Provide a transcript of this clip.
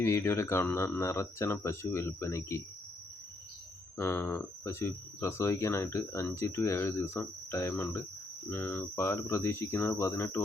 ഈ വീഡിയോയിൽ കാണുന്ന നിറച്ചന പശു വിൽപ്പനയ്ക്ക്. പശു പ്രസവിക്കാനായിട്ട് 5 to 7 ദിവസം ടൈമുണ്ട്. പാൽ പ്രതീക്ഷിക്കുന്നത് 18.